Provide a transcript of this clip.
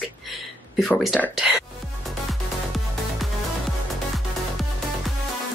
Before we start.